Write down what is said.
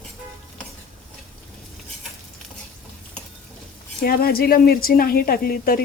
या भाजीला मिरची नाही टाकली तरी.